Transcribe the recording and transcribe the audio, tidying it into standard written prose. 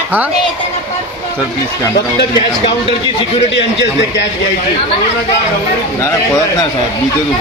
हा. Sir, please camera. फक्त cash काउंटरची सिक्युरिटी यांची असते, कॅश घ्यायची. नाही नाही, पळत नाही साहेब, मी इथेच.